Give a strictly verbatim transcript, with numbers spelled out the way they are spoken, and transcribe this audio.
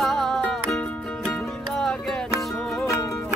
ভুইলা গেছো।